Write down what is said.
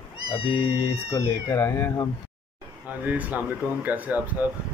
अभी ये इसको लेकर आए हैं हम। हाँ जी, अस्सलाम वालेकुम, कैसे आप सब?